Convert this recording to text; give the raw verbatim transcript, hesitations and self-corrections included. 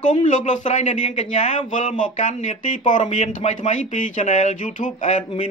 គមលោកលោកស្រីអ្នកនាងកញ្ញាវិលមកកាន់នាទីព័ត៌មានថ្មីៗពី Channel YouTube Admin។